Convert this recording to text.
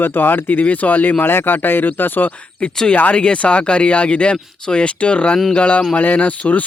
ಇವತ್ತು ಆಡ್ತಿದ್ದೀವಿ. ಸೊ ಅಲ್ಲಿ ಮಳೆ ಕಾಟ ಇರುತ್ತೆ. ಸೊ ಪಿಚ್ಚು ಯಾರಿಗೆ ಸಹಕಾರಿಯಾಗಿದೆ, ಸೊ ಎಷ್ಟು ರನ್ಗಳ ಮಳೆನ ಸುರಿಸ್.